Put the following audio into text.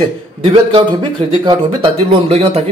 Debit card hobi, credit card hobi, tate loan loi kena thaki.